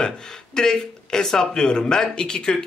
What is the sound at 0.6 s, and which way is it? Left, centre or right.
Speech, left.